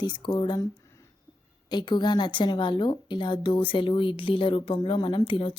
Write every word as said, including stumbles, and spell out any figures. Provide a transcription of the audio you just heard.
తీసుకోవడం ఎక్కువగా నచ్చని వాళ్ళు ఇలా దోశలు, ఇడ్లీల రూపంలో మనం తినొచ్చు.